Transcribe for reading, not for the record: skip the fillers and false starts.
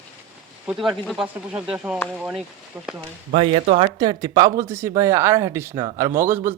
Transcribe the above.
প্রতিবার কিন্তু পাঁচটা পুশ আপ দেওয়ার সময় অনেক অনেক কষ্ট হয়। ভাই এত হাঁটতে হাঁটতে পা বলতেছি ভাই আর হাঁটিস না, আর মগজ বলতে।